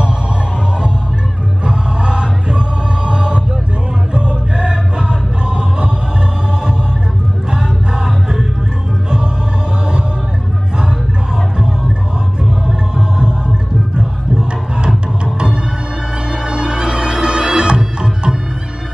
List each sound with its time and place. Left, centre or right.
1.6 s music: right
7.5 s music: right
12.4 s music: right